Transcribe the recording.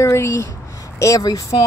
Every form.